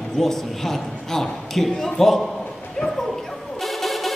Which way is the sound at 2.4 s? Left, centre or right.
Centre.